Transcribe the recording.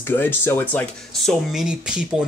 Good. So it's like so many people.